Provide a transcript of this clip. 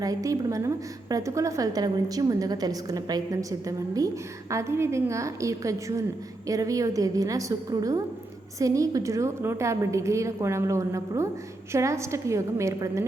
అయితే ఇప్పుడు మనం ప్రతికూల ఫలితాల గురించి ముందుగా తెలుసుకునే ప్రయత్నం చేద్దామండి. అదేవిధంగా ఈ యొక్క జూన్ 20వ తేదీన శుక్రుడు శని కుజుడు 150 డిగ్రీల కోణంలో ఉన్నప్పుడు షడాష్టక యోగం ఏర్పడుతుంది.